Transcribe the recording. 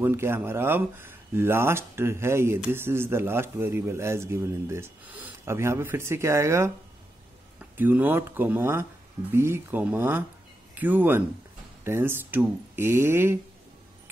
One क्या है हमारा अब लास्ट है ये, this is the last variable as given in this. अब यहाँ पे फिर से क्या आएगा, Q naught comma B comma Q1 tends to A।